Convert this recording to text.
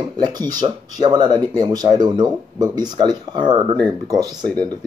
Lakeisha. She have another nickname which I don't know, but basically I heard her name because she said in the video.